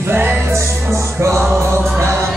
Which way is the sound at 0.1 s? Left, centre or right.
Right.